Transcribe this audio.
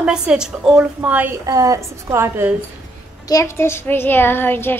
A message for all of my subscribers. Give this video 100